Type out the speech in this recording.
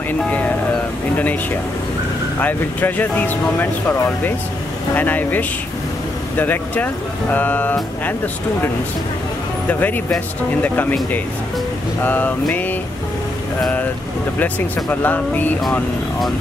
In Indonesia. I will treasure these moments for always, and I wish the rector and the students the very best in the coming days. May the blessings of Allah be on